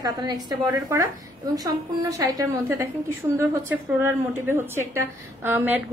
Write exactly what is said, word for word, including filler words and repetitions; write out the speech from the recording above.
কাতান extra border করা এবং সম্পূর্ণ শাড়িটার মধ্যে দেখেন কি সুন্দর হচ্ছে ফ্লোরাল মোটিভে হচ্ছে একটা ম্যাট।